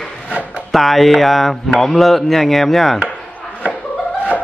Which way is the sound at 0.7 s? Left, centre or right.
Centre.